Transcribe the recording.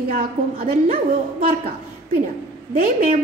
ആക്കും, അതെല്ലാം വർക്കാണ്. പിന്നെ they may.